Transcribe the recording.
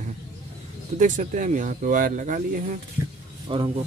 तो देख सकते हैं हम यहाँ पे वायर लगा लिए हैं और हमको।